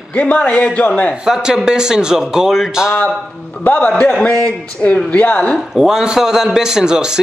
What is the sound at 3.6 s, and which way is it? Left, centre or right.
Speech, left.